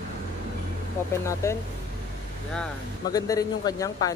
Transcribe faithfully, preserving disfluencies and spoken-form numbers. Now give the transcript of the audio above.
Open natin. Yan. Maganda rin yung kanyang panel.